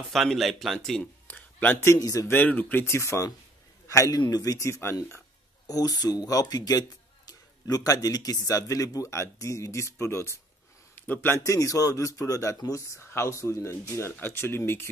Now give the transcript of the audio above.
Farming like plantain. Plantain is a very lucrative farm, highly innovative, and also help you get local delicacies available at this product. The plantain is one of those products that most households in Nigeria actually make.